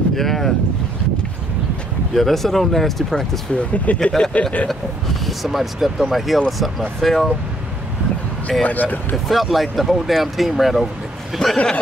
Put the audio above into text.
Yeah. Yeah, that's an old nasty practice field. Somebody stepped on my heel or something, I fell. And it felt like the whole damn team ran over me.